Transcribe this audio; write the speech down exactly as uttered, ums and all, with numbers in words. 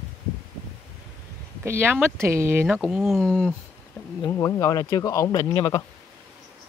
Cái giá mít thì nó cũng vẫn, vẫn gọi là chưa có ổn định nha bà con.